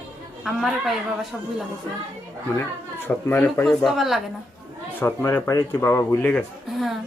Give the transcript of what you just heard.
আমারে পাই বাবা সব ভুলে গেছে। মানে সৎমারে পাইয়ে খোঁজ খবর লাগে না। সৎমারে পাইয়ে কি বাবা ভুলে গেছে? হ্যাঁ।